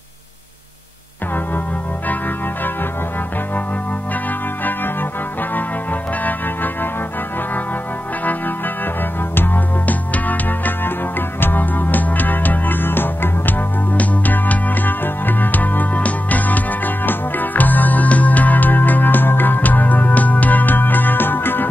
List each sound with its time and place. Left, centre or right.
6.2 s music: left
8.3 s music: left